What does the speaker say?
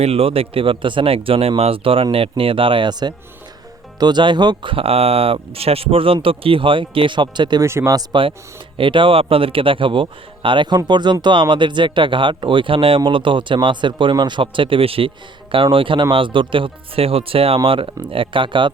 মিললো, দেখতে পারতেছেন একজনে মাছ ধরার নেট নিয়ে দাঁড়ায় আছে। তো যাই হোক, শেষ পর্যন্ত কি হয়, কে সবচাইতে বেশি মাছ পায় এটাও আপনাদেরকে দেখাবো। আর এখন পর্যন্ত আমাদের যে একটা ঘাট, ওইখানে মূলত হচ্ছে মাছের পরিমাণ সবচাইতে বেশি, কারণ ওইখানে মাছ ধরতে হচ্ছে আমার এক কাকা।